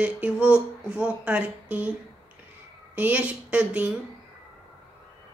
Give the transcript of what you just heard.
Eu vou voltar aqui a este add-in.